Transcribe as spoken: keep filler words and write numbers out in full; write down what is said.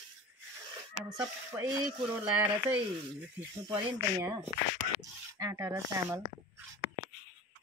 अब सबै कुरो लाएर चाहिँ फिट्नु पऱ्यो नि त यहाँ आँटा र चामल।